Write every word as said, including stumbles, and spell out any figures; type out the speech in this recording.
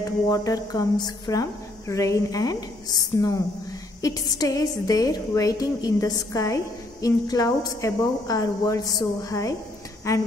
Water comes from rain and snow. It stays there waiting in the sky, in clouds above our world so high, and.